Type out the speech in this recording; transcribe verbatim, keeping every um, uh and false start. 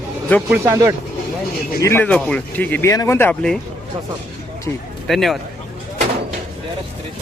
जोपूळ चांदवड इल्ले जोपूळ. ठीक आहे. बियाणं कोणतं आहे आपले? ठीक, धन्यवाद.